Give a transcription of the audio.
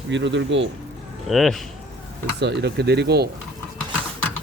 위로 들고. 에. 됐어. 이렇게 내리고.